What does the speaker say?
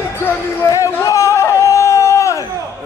And one!